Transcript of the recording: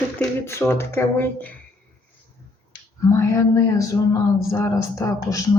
5%. Майонез у нас зараз також.